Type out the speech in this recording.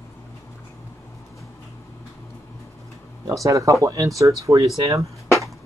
We also had a couple inserts for you, Sam.